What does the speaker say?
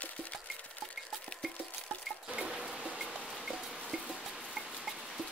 (no speech)